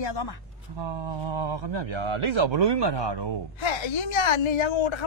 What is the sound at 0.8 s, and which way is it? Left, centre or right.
Speech, right.